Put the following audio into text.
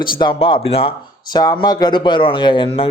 தாம்பா அப்படின்னா செம்ம கடுப்பாயிருவானுங்க. என்ன.